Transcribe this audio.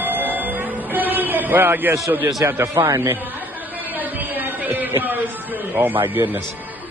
Well, I guess she'll just have to find me. Oh, my goodness.